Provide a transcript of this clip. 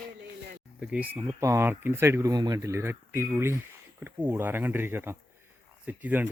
ഇപ്പോൾ ഗൈസ്, നമ്മൾ പാർക്കിന്റെ സൈഡിൽ കൂടി പോകുമ്പോൾ കണ്ടില്ലേ, ഒരു അടിപൊളി ഒരു കൂടാരം കണ്ടിരിക്കട്ടോ, സെറ്റ് ചെയ്ത്.